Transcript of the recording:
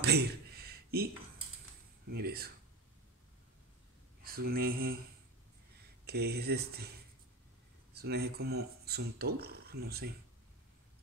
Pedir. Y mire eso. Es un eje. ¿Qué eje es este? Es un eje como Suntour, no sé.